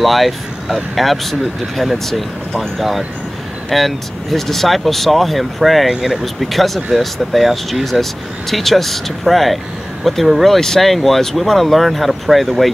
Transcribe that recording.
Life of absolute dependency upon God. And his disciples saw him praying, and it was because of this that they asked Jesus, "Teach us to pray." What they were really saying was, we want to learn how to pray the way